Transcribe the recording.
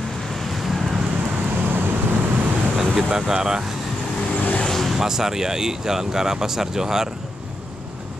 Dan kita ke arah Pasar Yai, jalan ke arah Pasar Johar.